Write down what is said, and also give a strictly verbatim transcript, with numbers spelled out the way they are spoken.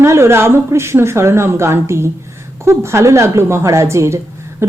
শোনালো রামকৃষ্ণ শরণম গানটি। খুব ভালো লাগলো মহারাজের।